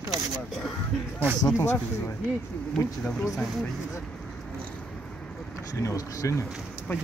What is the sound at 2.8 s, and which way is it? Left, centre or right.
Speech, left.